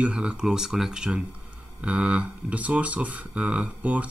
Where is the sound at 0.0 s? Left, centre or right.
Centre.